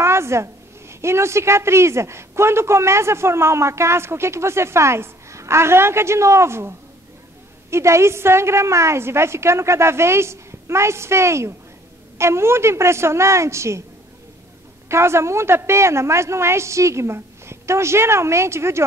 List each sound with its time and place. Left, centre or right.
0.0 s a woman's voice: right
7.7 s a woman's voice: right
14.9 s a woman's voice: right